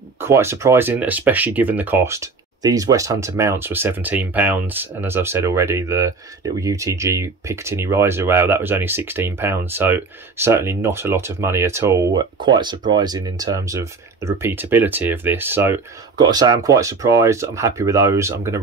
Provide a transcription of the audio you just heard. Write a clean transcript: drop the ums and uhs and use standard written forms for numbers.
Quite surprising, especially given the cost. These West Hunter mounts were £17, and as I've said already, the little UTG Picatinny riser rail, that was only £16, so certainly not a lot of money at all. Quite surprising in terms of the repeatability of this. So I've got to say I'm quite surprised. I'm happy with those. I'm going to